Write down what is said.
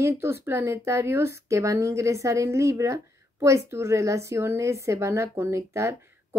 Movimientos planetarios que van a ingresar en Libra, pues tus relaciones se van a conectar.